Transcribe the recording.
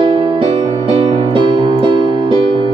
(no speech)